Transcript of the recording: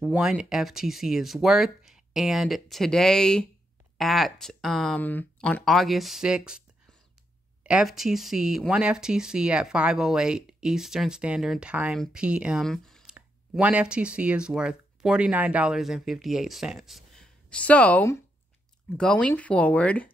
One FTC is worth. And today at on August 6th, FTC, one FTC at 5:08 Eastern Standard Time PM, one FTC is worth $49.58. So going forward,